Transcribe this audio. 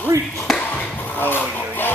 Reach.